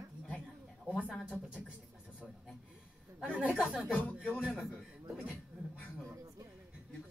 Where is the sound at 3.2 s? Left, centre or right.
Centre.